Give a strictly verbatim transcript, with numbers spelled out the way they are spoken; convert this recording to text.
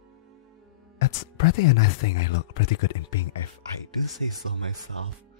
It's pretty and I think I look pretty good in pink if I do say so myself.